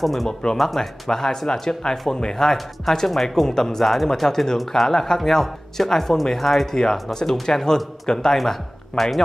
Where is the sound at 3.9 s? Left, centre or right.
Centre.